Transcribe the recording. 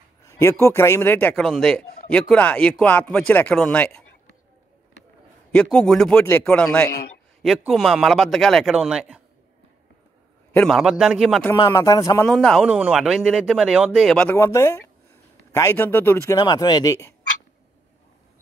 ఎక్కువ crime rate ఎక్కడ ఉంది? ఎక్కువ ఆత్మహత్యలు ఎక్కడ ఉన్నాయి? ఎక్కువ గుండెపోట్లు ఎక్కడ ఉన్నాయి? ఎక్కువ మలబద్ధకాలు ఎక్కడ ఉన్నాయి? ఇక్కడ మలబద్ధానికి మతానికి సంబంధం ఉందా? అవును, నువ్వు అడ్డమైంది తినైతే మరి ఏమొద్ది? ఏ బతకం వద్ది? కాగితంతో తుడుచుకునే మతం ఏది?